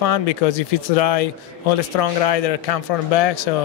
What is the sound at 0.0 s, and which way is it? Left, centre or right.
Speech, left.